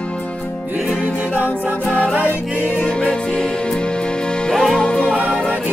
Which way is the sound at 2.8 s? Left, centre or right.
Left.